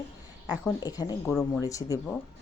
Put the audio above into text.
এখন এখানে গুঁড়ো মরিচ দেব।